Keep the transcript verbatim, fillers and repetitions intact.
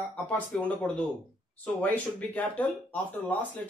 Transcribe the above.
Apostrophe ఉండకూడదు. So Y should be capital after last letter.